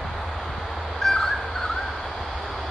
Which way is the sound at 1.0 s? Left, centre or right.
Centre.